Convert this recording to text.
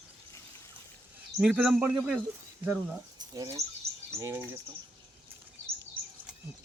మీరు పెద్దమ్మ పండుగ ఎప్పుడు చేస్తారు? ఈసారి ఉందా? మేమేం చేస్తాం?